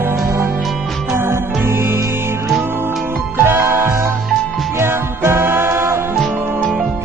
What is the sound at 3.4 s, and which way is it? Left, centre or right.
Music, right.